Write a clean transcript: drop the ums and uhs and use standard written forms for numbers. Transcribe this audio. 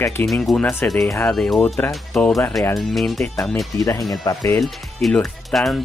Aquí ninguna se deja de otra, todas realmente están metidas en el papel y lo están